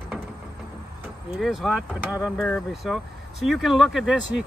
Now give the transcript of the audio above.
It is hot, but not unbearably so. So you can look at this and you